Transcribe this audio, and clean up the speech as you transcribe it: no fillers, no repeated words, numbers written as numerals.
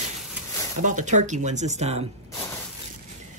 I bought the turkey ones this time.